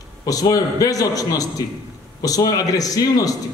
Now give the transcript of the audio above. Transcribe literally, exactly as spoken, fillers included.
Po svojoj bezočnosti, po svojoj agresivnosti.